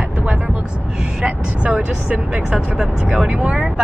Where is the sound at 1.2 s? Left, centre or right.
Right.